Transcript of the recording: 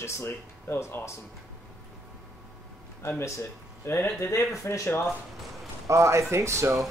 That was awesome. I miss it. Did they ever finish it off? I think so.